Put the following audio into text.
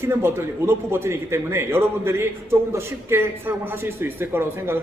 키는 버튼, on off 버튼이 있기 때문에 여러분들이 조금 더 쉽게 사용을 하실 수 있을 거라고 생각을.